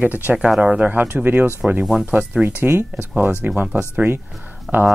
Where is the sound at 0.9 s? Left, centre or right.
Right.